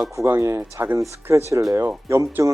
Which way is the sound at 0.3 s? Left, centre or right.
Right.